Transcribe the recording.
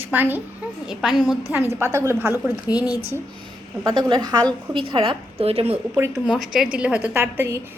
পানি, হ্যাঁ, এই পানির মধ্যে আমি যে পাতাগুলো ভালো করে ধুয়ে নিয়েছি, পাতাগুলোর হাল খুবই খারাপ, তো এটার উপরে একটু ময়শ্চার দিলে হয়তো তাড়াতাড়ি।